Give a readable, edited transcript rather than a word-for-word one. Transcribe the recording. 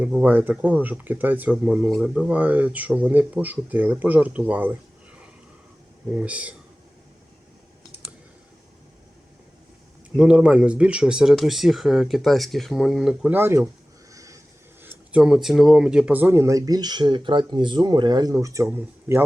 Не буває такого, щоб китайці обманули. Буває, що вони пошутили, пожартували. Ось. Ну, нормально збільшує. Серед усіх китайських монокулярів в цьому ціновому діапазоні найбільше кратність зуму реально в цьому. Я